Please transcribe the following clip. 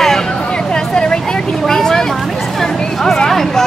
Here, can I set it right there? Can you reach it? Mommy's coming. All right.